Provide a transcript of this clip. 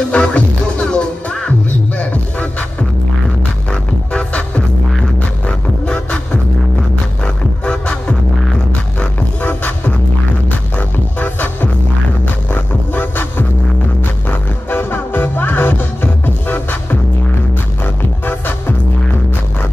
Remix.